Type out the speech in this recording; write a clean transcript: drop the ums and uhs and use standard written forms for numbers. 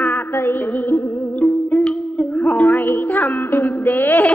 Tây hỏi thăm để.